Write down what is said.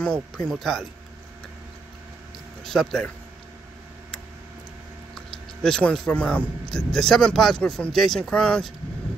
Primotalii. It's up there. This one's from, the 7 pots were from Jason Kronz.